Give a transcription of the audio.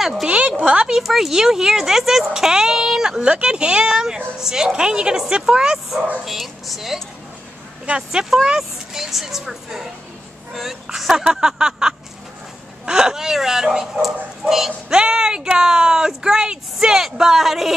A big puppy for you here. This is Kane. Look at him. Here, sit. Kane, you gonna sit for us? Kane, sit. You gonna sit for us? Kane sits for food. Food, sit. Liar out of me. Kane. There he goes. Great sit, buddy.